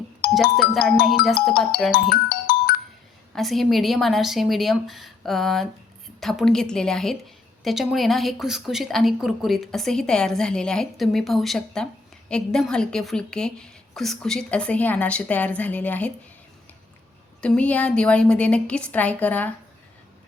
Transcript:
जास्त जाड नाही, जास्त पातळ नाही, असे हे मीडियम अनारसे मीडियम थापून घेतलेले आहेत. त्याच्यामुळे ना हे खुसखुशीत आणि कुरकुरीत असेही तयार झालेले आहेत. तुम्ही पाहू शकता, एकदम हलके फुलके खुसखुशीत असे हे अनारसे तयार झालेले आहेत. तुम्ही या दिवाळीमध्ये नक्कीच ट्राय करा.